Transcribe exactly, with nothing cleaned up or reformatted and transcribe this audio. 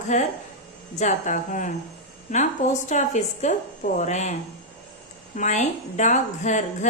घर जाता हूँ. நான் போஸ்ட் ஆஃபீஸ்க்கு போகிறேன். मैं डाकघर.